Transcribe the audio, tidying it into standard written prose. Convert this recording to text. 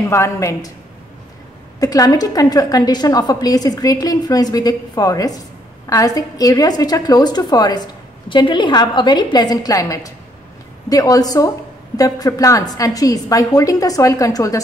Environment. The climatic condition of a place is greatly influenced by the forests, as the areas which are close to forest generally have a very pleasant climate. They also, the plants and trees, by holding the soil, control the